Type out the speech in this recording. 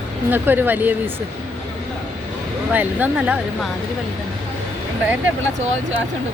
നിങ്ങൾക്കൊരു വലിയ പീസ്, വലുതൊന്നല്ല, ഒരു മാതിരി വലുതാണ്. എന്റെ പിള്ള ചോദിച്ചു വാങ്ങിച്ചോണ്ട്.